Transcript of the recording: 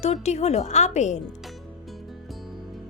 উত্তরটি হলো আপেল।